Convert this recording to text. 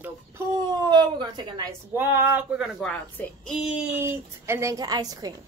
The pool. We're going to take a nice walk. We're going to go out to eat. And then get ice cream.